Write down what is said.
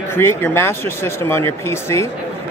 Create your master system on your PC.